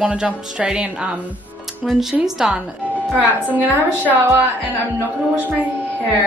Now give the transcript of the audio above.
Want to jump straight in when she's done. Alright, so I'm gonna have a shower and I'm not gonna wash my hair.